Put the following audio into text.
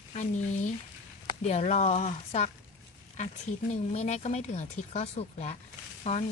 อันนี้ เดี๋ยวรอสัก อาทิตย์หนึ่งไม่แน่ก็ไม่ถึงอาทิตย์ก็สุกแล้วเพราะ